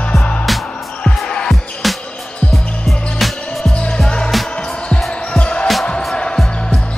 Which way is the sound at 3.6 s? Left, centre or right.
Left.